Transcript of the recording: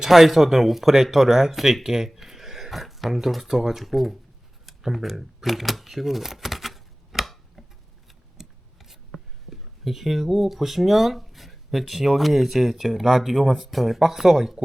차에서는 오퍼레이터를 할 수 있게 만들었어가지고 한번 불 좀 켜고 보시면 여기에 이제 라디오 마스터의 박스가 있고.